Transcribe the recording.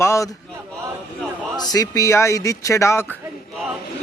CPI দিচ্ছে ডাক।